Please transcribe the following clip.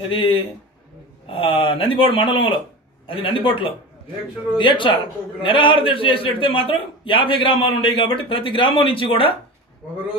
ఇది నందిపాడు మండలంలో, అది నందిపాటులో దీక్ష నిరాహార దీక్ష చేసినట్టే మాత్రం 50 గ్రామాలు ఉండేవి కాబట్టి ప్రతి గ్రామం నుంచి కూడా.